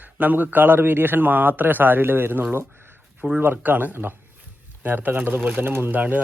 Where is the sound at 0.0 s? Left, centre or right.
Right.